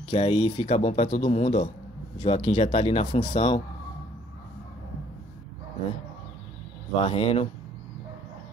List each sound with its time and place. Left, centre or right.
0.0 s speech: left
7.0 s speech: left